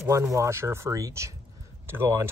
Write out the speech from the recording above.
One washer for each to go on.